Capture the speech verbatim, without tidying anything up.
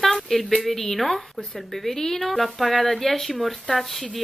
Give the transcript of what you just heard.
E il beverino, questo è il beverino, l'ho pagata dieci mortacci di